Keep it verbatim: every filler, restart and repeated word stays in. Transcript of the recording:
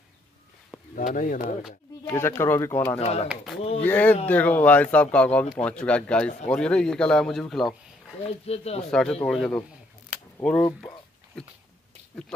दाना ही अनार का। ये चेक करो अभी कौन आने वाला है। ये देखो भाई साहब काका भी पहुंच चुका है गाइस। और ये रे ये क्या लाया, मुझे भी खिलाओ, उस साठे तोड़ के दो। और।